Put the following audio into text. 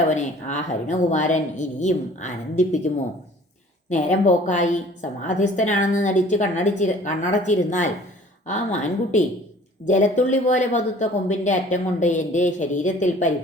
അവനെ ആ ഹരിണകുമാരൻ ഇനിയും ആനന്ദിപ്പിക്കുമോ? നേരം പോക്കായി സമാധിസ്ഥനാണെന്ന് നടിച്ച് കണ്ണടച്ചിരുന്നാൽ ആ മാൻകുട്ടി ജലത്തുള്ളി പോലെ പതുത്ത കൊമ്പിന്റെ അറ്റം കൊണ്ട് എന്റെ ശരീരത്തിൽ